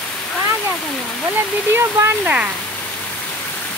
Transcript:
कहाँ गया कन्या? बोले वीडियो बन रहा है।